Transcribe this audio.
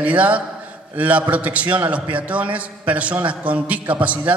La protección a los peatones, personas con discapacidad.